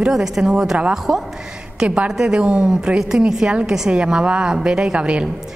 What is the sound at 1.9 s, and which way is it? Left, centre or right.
A woman's voice, right.